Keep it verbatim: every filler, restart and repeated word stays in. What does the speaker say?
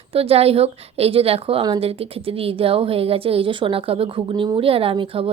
তো যাই হোক, এই যে দেখো আমাদেরকে খেতে দিয়ে দেওয়াও হয়ে গেছে। এই যে সোনা খাবে ঘুগনি মুড়ি আর আমি খাবো।